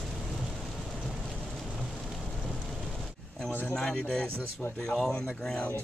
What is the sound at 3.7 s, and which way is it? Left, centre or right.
Speech, centre.